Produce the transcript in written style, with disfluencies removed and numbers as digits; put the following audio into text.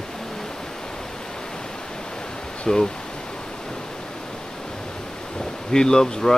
So he loves